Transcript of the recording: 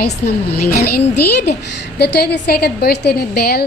Na muna. And indeed, the 22nd birthday ni Belle.